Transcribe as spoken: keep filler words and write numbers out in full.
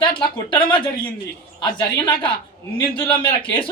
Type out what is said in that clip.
అట్లా కొట్టడమా జరిగింది. అది జరిగినాక నిందితుల మీద కేసు.